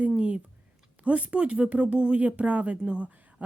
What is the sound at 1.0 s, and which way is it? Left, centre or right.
Speech, right.